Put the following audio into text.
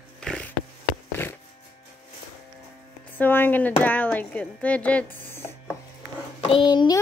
So I'm gonna dial like digits. And